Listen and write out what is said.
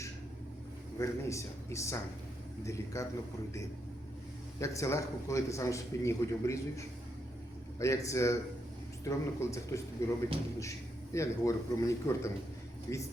Вернися і сам делікатно пройди. Як це легко, коли ти сам собі ніготь обрізуєш, а як це стрьомно, коли це хтось тобі робить інший. Я не говорю про манікюр там від.